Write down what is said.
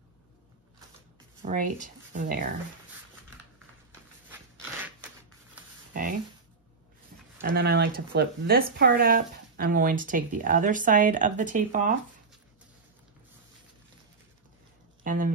Right there. Okay. And then I like to flip this part up. I'm going to take the other side of the tape off and then